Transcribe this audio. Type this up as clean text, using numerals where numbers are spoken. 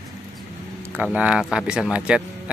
Karena kehabisan macet.